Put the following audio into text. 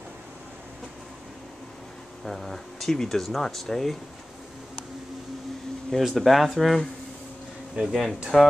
TV does not stay. Here's the bathroom. Again, tub.